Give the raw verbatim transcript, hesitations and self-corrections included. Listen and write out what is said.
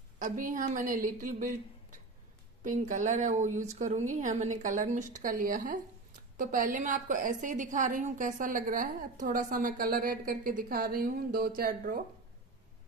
अभी यहाँ मैंने little bit pink colour है वो यूज करूंगी। यहाँ मैंने कलर मिस्ट का लिया है। तो पहले मैं आपको ऐसे ही दिखा रही हूँ कैसा लग रहा है। अब थोड़ा सा मैं कलर ऐड करके दिखा रही हूँ, दो चार ड्रॉप।